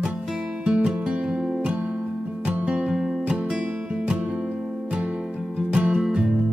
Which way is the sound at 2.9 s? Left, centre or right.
Centre.